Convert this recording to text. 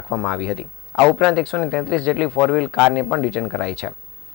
રાખવામાં આવી હતી. આ ઉપરાંત 133 જેટલી ફોર વ્હીલ કારને પણ ડિટેન કરાઈ છે.